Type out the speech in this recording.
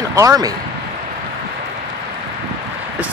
Army. The